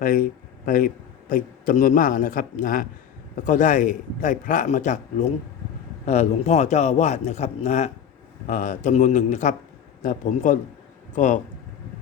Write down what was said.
ไปจำนวนมากนะครับนะฮะแล้วก็ได้พระมาจากหลวงพ่อเจ้าอาวาสนะครับนะฮะ จำนวนหนึ่งนะครับนะผมก็